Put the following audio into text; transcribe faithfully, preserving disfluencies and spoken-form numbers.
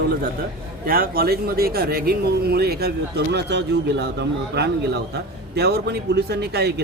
जातं. त्या कॉलेजमध्ये एका रॅगिंगमुळे एका तरुणाचा जीव गेला होता, प्राण गेला होता. त्यावर पण पोलिसांनी काय केलं?